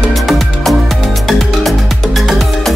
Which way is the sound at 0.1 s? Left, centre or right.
Centre.